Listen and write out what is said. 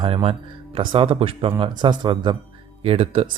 ഹനുമാൻ പ്രസാദ പുഷ്പങ്ങൾ സശ്രദ്ധം എടുത്ത്.